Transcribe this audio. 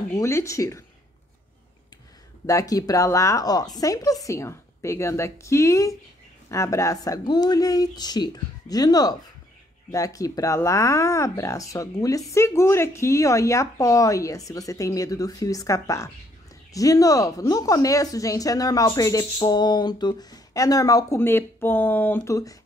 Agulha e tiro. Daqui pra lá, ó, sempre assim, ó. Pegando aqui, abraça a agulha e tiro. De novo. Daqui pra lá, abraço a agulha, segura aqui, ó, e apoia, se você tem medo do fio escapar. De novo, no começo, gente, é normal perder ponto, é normal comer ponto.